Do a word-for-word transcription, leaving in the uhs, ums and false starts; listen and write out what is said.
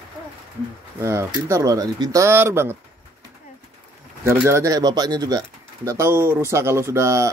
Nah, pintar loh anak ini, pintar banget. Cara jalannya kayak bapaknya juga. Nggak tahu rusa kalau sudah.